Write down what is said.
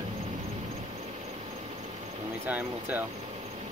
Only time will tell.